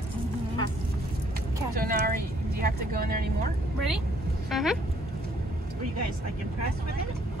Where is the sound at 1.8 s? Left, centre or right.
Right.